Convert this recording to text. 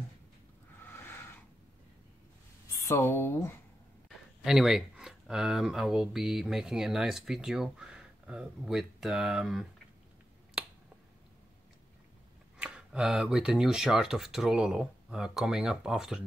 So anyway, I will be making a nice video with the new chart of Trololo coming up after